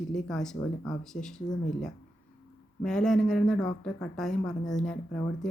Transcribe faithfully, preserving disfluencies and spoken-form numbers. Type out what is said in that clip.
ചില്ലിക്കാശുപോലും അവശേഷിച്ചതുമില്ല. മേലനങ്ങരുതെന്ന് doctor കട്ടായം പറഞ്ഞതിനാൽ പ്രവൃത്തി.